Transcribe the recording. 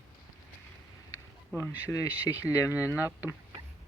Bakın şuraya şekil yemlerini attım.